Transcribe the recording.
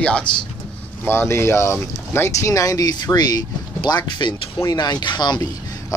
Yachts. I'm on the 1993 Blackfin 29 Combi.